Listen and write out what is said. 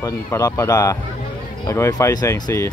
เพิ่นประดับประดา ไปด้วยไฟแสงสี